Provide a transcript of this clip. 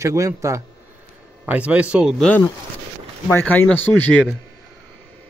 Aguentar. Aí você vai soldando, vai cair na sujeira.